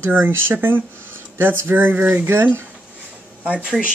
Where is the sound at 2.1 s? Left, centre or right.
Right.